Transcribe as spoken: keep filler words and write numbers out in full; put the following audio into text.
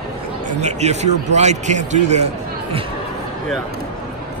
And if your bride can't do that. Yeah.